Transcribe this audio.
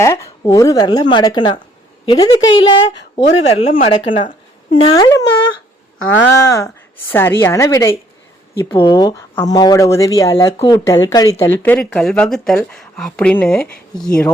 ஒரு விரல மடக்குனா. இடது கையில ஒரு விரல மடக்குனா. 4மா. சரியான விடை. இப்போ அம்மாவோட உதவியால கூட்டல், கழித்தல், பெருக்கல், வகுத்தல் அப்படின்னு.